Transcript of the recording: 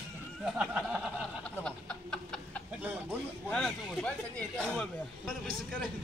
ले, बोल. ना, तू बोल. तू बोल भैया.